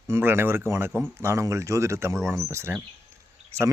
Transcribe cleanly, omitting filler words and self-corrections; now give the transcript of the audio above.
நண்பர்கள் அனைவருக்கும் வணக்கம். நான் உங்கள் ஜோதிட தமிழ்வாணன் பேசுகிறேன்.